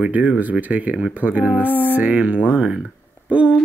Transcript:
We do is we take it and we plug it in the same line. Boom!